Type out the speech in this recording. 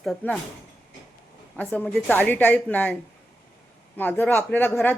असतात ना, असं म्हणजे चाली टाईप नाही. माझं आपल्याला घरात.